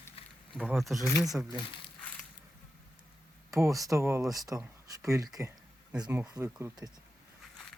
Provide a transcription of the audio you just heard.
Багато железа, блін. Пооставалось там шпильки, не змог викрутити.